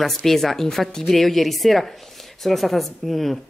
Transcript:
Una spesa infattibile. Io ieri sera sono stata.